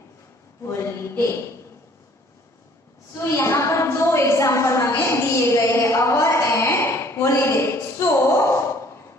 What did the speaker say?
Holiday. सो यहाँ पर दो एग्जाम्पल हमें दिए गए हैं, our and holiday. So.